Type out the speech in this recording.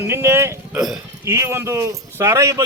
ನಿನ್ನೆ ಈ ಒಂದು ಸಾರಾಯಿ ಬಗ್ಗೆ.